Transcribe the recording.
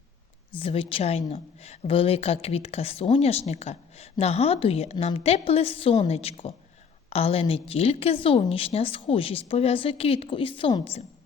Звичайно, велика квітка соняшника нагадує нам тепле сонечко, але не тільки зовнішня схожість пов'язує квітку із сонцем.